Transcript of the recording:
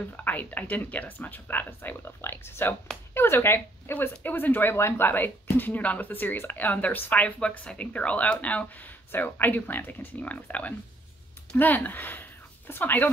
I didn't get as much of that as I would have liked. So it was okay. It was enjoyable. I'm glad I continued on with the series. There's 5 books. I think they're all out now. So I do plan to continue on with that one. Then this one, I don't